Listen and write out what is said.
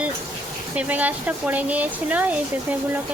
পেঁপে গাছটা পড়ে গিয়েছিল, এই পেঁপেগুলোকে।